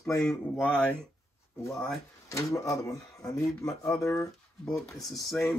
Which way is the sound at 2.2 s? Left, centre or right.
Left.